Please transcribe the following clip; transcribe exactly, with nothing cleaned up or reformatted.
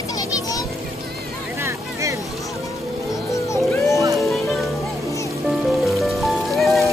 Ayun na, Ken.